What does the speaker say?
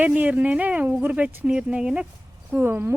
ನೀರನ್ನೇ ಉಗುರು ಬೆಚ್ಚ ನೀರಿನಾಗೇ.